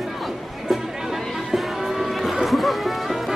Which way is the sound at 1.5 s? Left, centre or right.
Centre.